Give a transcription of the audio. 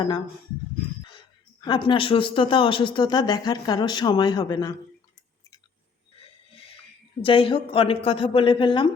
না। আপনার সুস্থতা অসুস্থতা দেখার কারোর সময় হবে না। যাই হোক, অনেক কথা বলে ফেললাম।